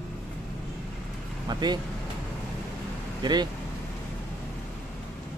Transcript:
Mati. Kiri.